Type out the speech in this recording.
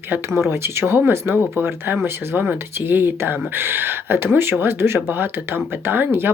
Році. Чого ми знову повертаємося з вами до цієї теми? Тому що у вас дуже багато там питань. Я